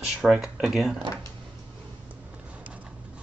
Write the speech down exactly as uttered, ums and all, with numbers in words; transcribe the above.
Strike again.